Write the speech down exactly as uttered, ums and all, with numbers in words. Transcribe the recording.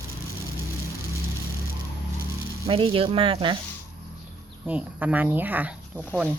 ไม่ได้เยอะมากนะ นี่ประมาณนี้ค่ะ ทุกคน